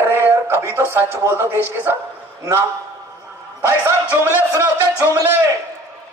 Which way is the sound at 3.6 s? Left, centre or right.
Right.